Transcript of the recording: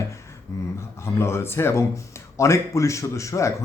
হামলা হয়েছে এবং অনেক পুলিশ সদস্য এখন।